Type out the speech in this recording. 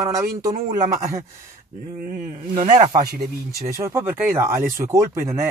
Ma non ha vinto nulla, ma non era facile vincere. Cioè, poi per carità ha le sue colpe, non è.